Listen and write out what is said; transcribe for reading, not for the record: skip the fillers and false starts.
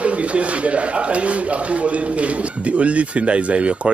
Bring the chairs together. How can you approve only tables? The only thing that is that.